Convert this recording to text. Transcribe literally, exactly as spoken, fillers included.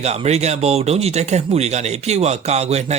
ကအမေရိကန်ပေါ်ဒုံးကျည်တိုက်ခိုက်မှုတွေကနေအပြည့်အဝကာကွယ်နိုင်